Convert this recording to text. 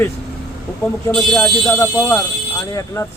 उपमुख्यमंत्री अजितदादा पवार आणि एकनाथ.